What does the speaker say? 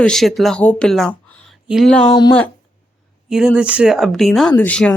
விஷயத்தில் ஹோப் இல்லாமல் இருந்துச்சு அப்படின்னா அந்த விஷயம்.